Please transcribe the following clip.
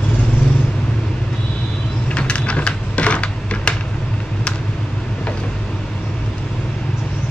(no speech)